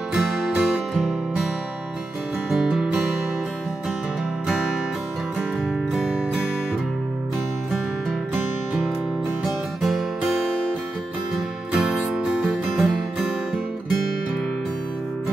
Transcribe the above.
(no speech)